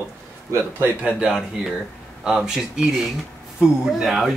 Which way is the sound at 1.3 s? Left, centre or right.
Centre.